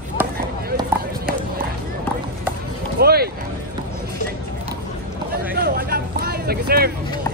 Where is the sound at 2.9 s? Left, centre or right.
Right.